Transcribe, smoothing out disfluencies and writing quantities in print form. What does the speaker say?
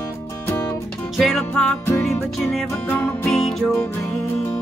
Your trailer park pretty, but you're never gonna be Jolene.